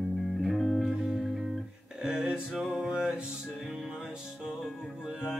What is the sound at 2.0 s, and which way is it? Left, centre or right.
Music, centre.